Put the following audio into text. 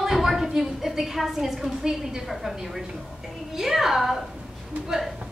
Only work if the casting is completely different from the original. Yeah, but.